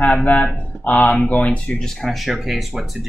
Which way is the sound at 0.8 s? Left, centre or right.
Left.